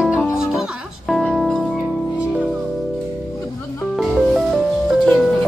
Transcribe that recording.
시켜놔요? 시켜놔요? 시켜서. 이렇게 눌렀나? 커팅해도 되겠다.